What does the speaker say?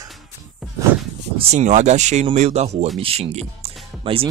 Sim, eu agachei no meio da rua, me xinguem. Mas